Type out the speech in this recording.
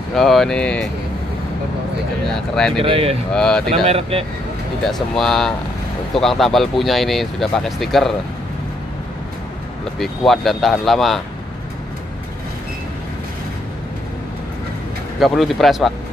Oh, ini stikernya keren ini. Oh, tidak, mereknya. Tidak semua tukang tambal punya ini, sudah pakai stiker. Lebih kuat dan tahan lama. Nggak perlu dipres, Pak.